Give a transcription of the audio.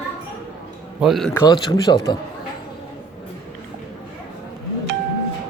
Bak kağıt çıkmış alttan.